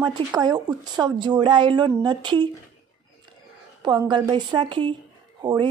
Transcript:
માંથી કયો ઉત્સવ જોડાયેલો નથી? પોંગલ બૈસાખી, હોળી.